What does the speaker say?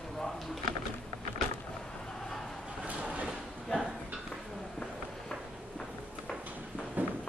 Yeah.